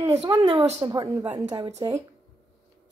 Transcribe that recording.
Is one of the most important buttons, I would say.